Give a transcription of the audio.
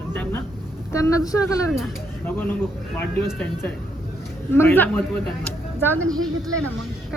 त्यांना? त्यांना दुसरा कलर घ्या. नको नको, वाढदिवस त्यांचा आहे. मग पहिला महत्व त्यांना. जाऊ दे ना, हे घेतलंय ना मग.